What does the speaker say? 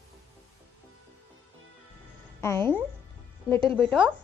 And little bit of